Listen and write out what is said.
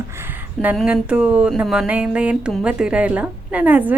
ನನಗಂತೂ ನಮ್ಮ ಮನೆಯಿಂದ ಏನು ತುಂಬ ದೂರ ಇಲ್ಲ. ನನ್ನ ಹಸ್ಬೆಂಡ್.